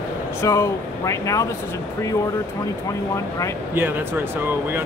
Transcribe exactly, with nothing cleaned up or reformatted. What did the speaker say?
So right now this is in pre-order twenty twenty-one, right? Yeah, that's right. So we got